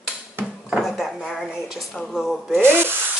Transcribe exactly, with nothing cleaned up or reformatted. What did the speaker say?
Let that marinate just a little bit.